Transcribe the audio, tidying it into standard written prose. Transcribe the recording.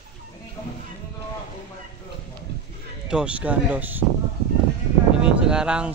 Jos gandos. Ini sekarang.